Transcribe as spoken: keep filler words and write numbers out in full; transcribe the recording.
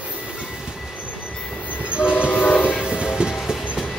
(no speech)